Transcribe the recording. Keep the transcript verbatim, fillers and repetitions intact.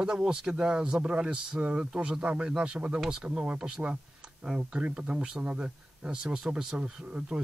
Водовозки, да, забрали, с, тоже там и наша водовозка новая пошла в Крым, потому что надо севастопольцев, то есть.